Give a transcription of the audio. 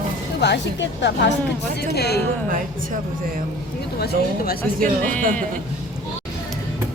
이거 맛있겠다. 바스크 치즈케이크. 말차 보세요. 이것도 맛있겠다. 이것도 맛있겠네. 맛있겠네.